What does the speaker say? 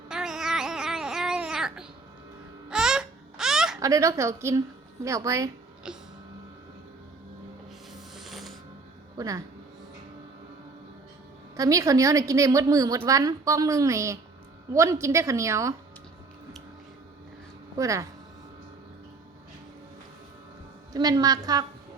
เอาเด้อ ดอกแถวกินแล้วไป พุ้นน่ะ ถ้ามีข้าวเหนียวเนี่ยกินได้หมดมื้อหมดวัน กล่องหนึ่งนี่ วนกินได้ข้าวเหนียว พุ้นน่ะ จะแม่นมักคัก